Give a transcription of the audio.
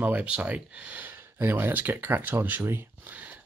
My website. Anyway, let's get cracked on, shall we?